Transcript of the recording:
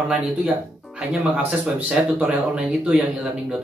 Online itu ya hanya mengakses website tutorial online itu yang elearning.